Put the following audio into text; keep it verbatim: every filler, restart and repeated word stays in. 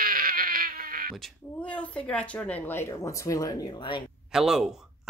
We'll figure out your name later once we learn your language. Hello.